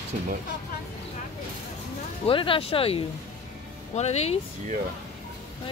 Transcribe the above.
Too much. What did I show you? One of these? Yeah.